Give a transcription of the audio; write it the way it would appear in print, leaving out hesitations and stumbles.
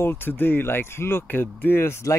Today, like, look at this.